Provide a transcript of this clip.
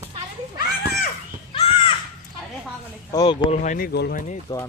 ও গোল হয়নি, গোল হয়নি। তো।